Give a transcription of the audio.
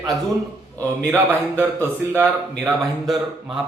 अजून मीरा भाईंदर तहसीलदार, मीरा भाईंदर.